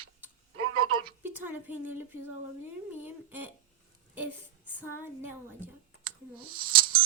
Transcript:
Bir tane peynirli pizza alabilir miyim? Efsane olacak. Tamam.